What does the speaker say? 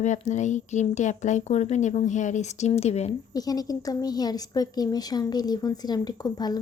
আপনারা এই ক্রিমটি অ্যাপ্লাই করবেন এবং হেয়ার স্টিম দিবেন। এখানে কিন্তু আমি হেয়ার স্পা ক্রিমের সঙ্গে লিভন সিরামটি খুব ভালো।